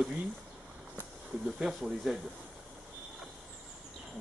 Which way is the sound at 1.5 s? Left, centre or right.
Centre.